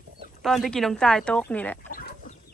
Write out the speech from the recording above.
ตอนตะกี้น้องตายตกนี่แหละ